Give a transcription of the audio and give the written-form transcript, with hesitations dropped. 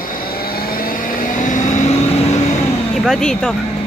Iba dito.